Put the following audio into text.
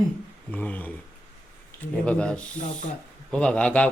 हे बघा. गावकार. हो बघा, गाव.